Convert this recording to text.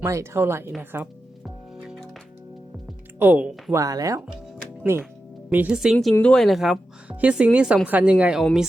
ไม่เท่าไหร่นะครับ โอ้ว่าแล้ว นี่มี heatsink จริงด้วยนะครับ heatsink นี่สำคัญยังไงอ๋อมี